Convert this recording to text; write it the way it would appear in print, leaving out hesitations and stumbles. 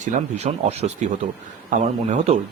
ছিলাম, ভীষণ অস্বস্তি হতো। আমার মনে হতো।